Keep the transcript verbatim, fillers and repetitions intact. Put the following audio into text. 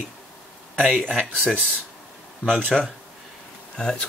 A-axis motor. Uh, it's